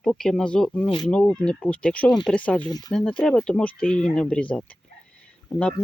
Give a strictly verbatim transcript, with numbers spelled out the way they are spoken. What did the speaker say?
Поки вона, ну, знову не пусте. Якщо вам пересаджувати не треба, то можете її не обрізати. Вона